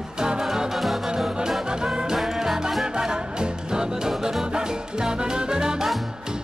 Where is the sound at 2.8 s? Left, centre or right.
Right.